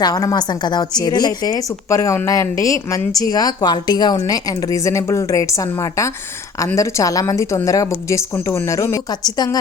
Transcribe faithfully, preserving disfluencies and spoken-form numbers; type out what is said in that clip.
శ్రావణ మాసం కదా వచ్చేది. అయితే సూపర్గా ఉన్నాయండి, మంచిగా క్వాలిటీగా ఉన్నాయి and reasonable rates అన్నమాట. అందరూ చాలామంది తొందరగా బుక్ చేసుకుంటూ ఉన్నారు. మీకు ఖచ్చితంగా.